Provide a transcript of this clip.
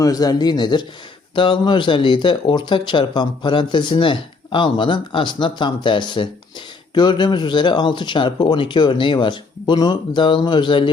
Özelliği nedir? Dağılma özelliği de ortak çarpan parantezine almanın aslında tam tersi. Gördüğümüz üzere 6 çarpı 12 örneği var. Bunu dağılma özelliği